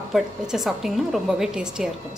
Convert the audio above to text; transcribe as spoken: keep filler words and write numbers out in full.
பாப்பட் வச்சு சாப்பிட்டிங்கன்னா ரொம்பவே டேஸ்டியாக இருக்கும்.